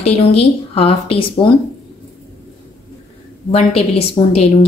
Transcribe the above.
ले लूँगी half teaspoon, 1 table spoon ले लूँगी।